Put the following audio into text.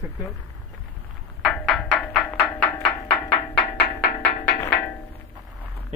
सकते हो।